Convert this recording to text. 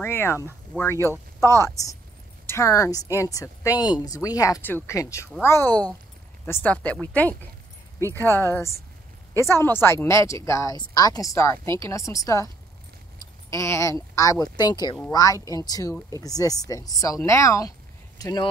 Realm where your thoughts turns into things. We have to control the stuff that we think, because it's almost like magic, guys. I can start thinking of some stuff and I will think it right into existence. So now, to know